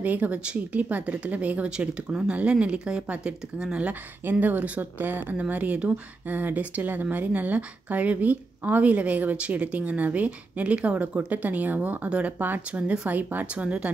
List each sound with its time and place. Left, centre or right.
0.0 s a woman's voice: right
1.8 s a woman's voice: centre
4.2 s a woman's voice: right
12.4 s speech: right
12.7 s a woman's voice: right